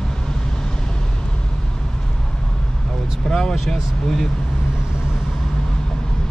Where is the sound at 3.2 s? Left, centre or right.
Centre.